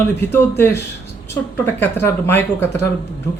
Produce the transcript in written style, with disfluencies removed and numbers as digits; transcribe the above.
ভিতর দিয়ে ছোট্ট একটা catheter, micro catheter ঢুকিয়ে।